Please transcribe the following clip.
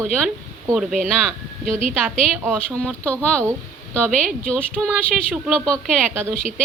ভোজন করবে না। যদি তাতে অসমর্থ হও তবে জ্যৈষ্ঠ মাসের শুক্লপক্ষের একাদশীতে।